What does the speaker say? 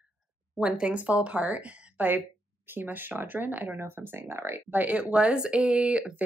When Things Fall Apart by Pema Chodron. I don't know if I'm saying that right, but it was a